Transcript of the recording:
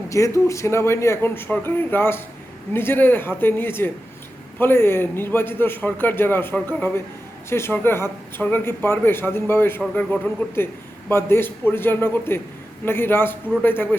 যেহেতু সেনাবাহিনী এখন সরকারের রাশ নিজেদের হাতে নিয়েছে, ফলে নির্বাচিত সরকার যারা সরকার হবে, সেই সরকার কি পারবে স্বাধীনভাবে সরকার গঠন করতে বা দেশ পরিচালনা করতে, নাকি রাশ পুরোটাই থাকবে?